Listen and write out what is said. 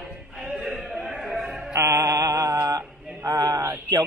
เกี่ยว